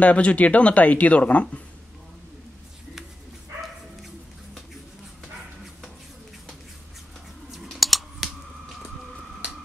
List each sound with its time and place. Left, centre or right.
0.0 s speech: left
7.6 s scissors: centre